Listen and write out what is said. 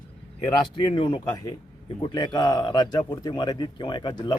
हे राष्ट्रीय निवडणूक आहे. हे कुठल्या एका राज्यापुरती मर्यादित किंवा एका जिल्हा.